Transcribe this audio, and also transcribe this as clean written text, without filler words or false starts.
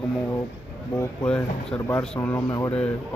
Como vos puedes observar, son los mejores.